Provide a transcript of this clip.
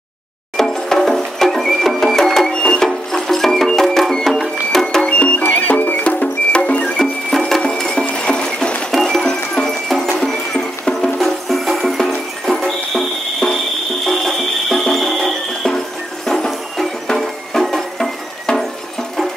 (no speech)